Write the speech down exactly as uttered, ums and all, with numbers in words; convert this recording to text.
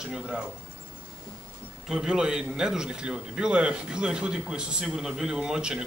U Dravu. Tu je bilo i nedužnih ljudi. Bilo je, bilo je ljudi koji su sigurno bili umočeni.